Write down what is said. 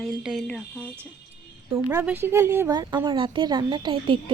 Tile রাখা আছে। তোমরা বেসিক্যালি এবার আমার রাতের রান্নাটাই দেখতে।